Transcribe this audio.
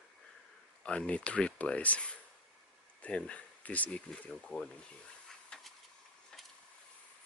I need to replace then this ignition coil in here.